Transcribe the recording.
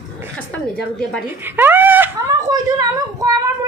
খাস্তাম নি ঝাড়ু দিয়ে বাড়ি। আমার কই দিন আমি আমার।